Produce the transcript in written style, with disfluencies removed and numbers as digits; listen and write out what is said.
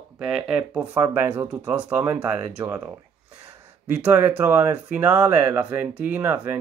E può far bene soprattutto allo stato mentale dei giocatori. Vittoria che trova nel finale la Fiorentina.